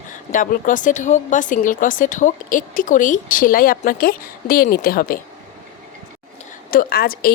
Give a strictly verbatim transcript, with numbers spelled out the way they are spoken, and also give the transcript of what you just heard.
Double crochet হোক বা single crochet হোক, একটি করেই সেলাই আপনাকে দিয়ে নিতে হবে। তো আজ এই।